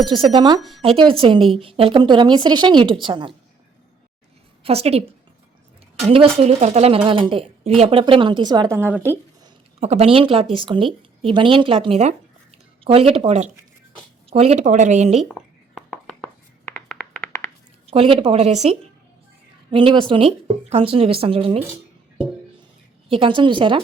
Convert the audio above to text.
చూసేద్దామా? అయితే వచ్చేయండి. Welcome to Ramya Sirisha YouTube channel. First tip, వెండి వస్తువులు తలతల మెరవాలంటే ఇవి అప్పుడప్పుడే మనం తీసి వాడతాం కాబట్టి ఒక బనియన్ క్లాత్ తీసుకోండి. ఈ బనియన్ క్లాత్ మీద కోల్గేట్ పౌడర్ వేయండి. కోల్గేట్ పౌడర్ వేసి వెండి వస్తువుని కంచం చూపిస్తాను చూడండి. ఈ కంచం చూసారా?